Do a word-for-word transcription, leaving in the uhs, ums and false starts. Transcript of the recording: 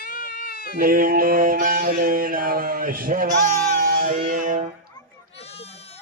माऊली नमः शिवाय.